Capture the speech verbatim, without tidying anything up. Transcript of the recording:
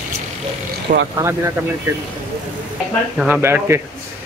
थोड़ा खाना पीना कर लें, फिर यहाँ बैठ के।